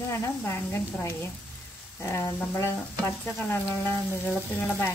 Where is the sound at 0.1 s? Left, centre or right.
Left.